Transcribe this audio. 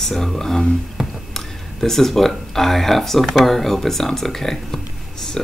So this is what I have so far. I hope it sounds okay. So.